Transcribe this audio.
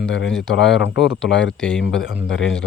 அந்த range 900 to ஒரு 950 அந்த ரேஞ்சில்.